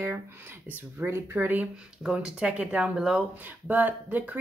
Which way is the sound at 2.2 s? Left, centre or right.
Centre.